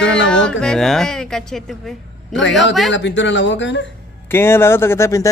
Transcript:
En la boca. Mira. El cachete, pues. ¿No vio, pues? Regado tiene la pintura en la boca, ¿no? ¿Quién es la otra que está pintada?